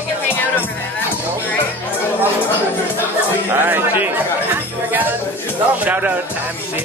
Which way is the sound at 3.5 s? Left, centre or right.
Right.